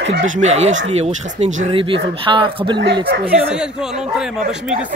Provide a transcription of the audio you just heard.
الكلب باش ما يعياش ليا، واش خاصني نجري به في البحر قبل من l'exposition؟ هي l'entraînement باش ما.